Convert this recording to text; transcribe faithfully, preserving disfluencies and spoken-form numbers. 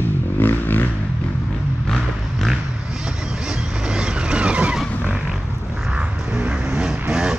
(no speech)